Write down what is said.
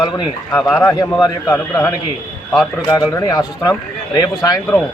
పాల్గొని ఆ వారాహి అమ్మవారి యొక్క అనుగ్రహానికి పాత్రలు కాగలరని ఆశిస్తున్నాం. రేపు సాయంత్రం.